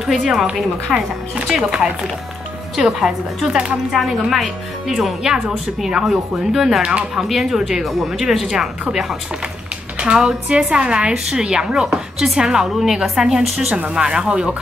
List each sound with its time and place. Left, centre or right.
0.2 s a woman's voice: centre
1.3 s a woman's voice: centre
6.8 s speech: right
7.2 s a woman's voice: centre
9.9 s a woman's voice: centre
13.7 s speech: right